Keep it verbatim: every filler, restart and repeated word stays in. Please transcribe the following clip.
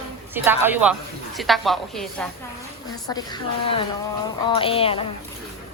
สิตักเอาอยู่บ่สิตักบอกโอเคจ้ะ สวัสดีค่ะน้องออแอนะคะ